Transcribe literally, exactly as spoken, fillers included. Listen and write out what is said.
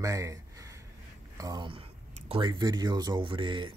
Man. Um, great videos over there.